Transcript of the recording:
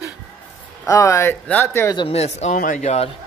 Alright, that there is a miss. Oh my god.